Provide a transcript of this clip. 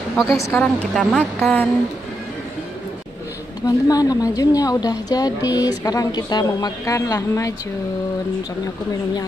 Oke, sekarang kita makan. Teman-teman, lahmacunnya udah jadi. Sekarang kita mau makan lahmacun. Suami aku minumnya